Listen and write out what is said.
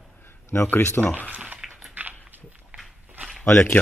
Não é o Cristo, não. Olha aqui, ó.